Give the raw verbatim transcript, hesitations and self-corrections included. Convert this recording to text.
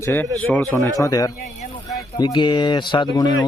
છે સોળસો ને છોતેર. વીઘે સાત ગુણીનું.